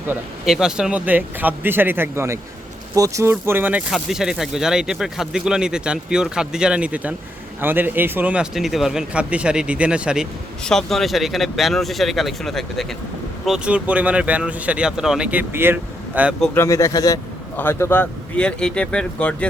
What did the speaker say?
করা। এই পাঁচটার মধ্যে খাদ্য শাড়ি থাকবে অনেক, প্রচুর পরিমাণে খাদ্য শাড়ি থাকবে। যারা এই টাইপের খাদ্যগুলো নিতে চান, পিওর খাদ্য যারা নিতে চান, আমাদের এই শোরুমে আসতে নিতে পারবেন। খাদ্য শাড়ি, ডিজাইনের শাড়ি, সব ধরনের শাড়ি। এখানে বেনারসি শাড়ি কালেকশনও থাকবে। দেখেন প্রচুর পরিমাণের বেনারসি শাড়ি। আপনারা অনেকে বিয়ের প্রোগ্রামে দেখা যায় হয়তোবা বিয়ের এই টাইপের গর্জিয়াস।